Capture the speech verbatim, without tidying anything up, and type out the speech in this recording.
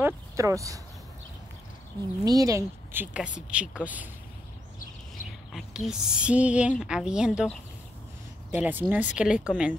Otros. Y miren, chicas y chicos, aquí siguen habiendo de las mismas que les comenté.